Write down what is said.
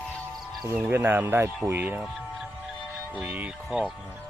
พยุงเวียดนามได้ปุ๋ยนะครับ ปุ๋ยคอกนะครับ